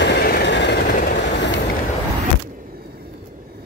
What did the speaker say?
(no speech)